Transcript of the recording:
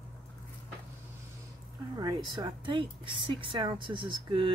Alright, so I think 6 ounces is good.